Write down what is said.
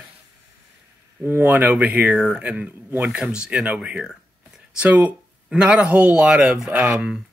One over here, and one comes in over here. So not a whole lot of